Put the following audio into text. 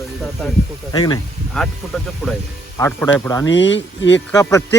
7-8 फूट. आहे की नाही? 8 फुटाच्या पुढे आहे. 8 फुट आहे पुढं. आणि एका प्रत्येक.